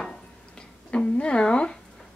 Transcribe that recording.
And now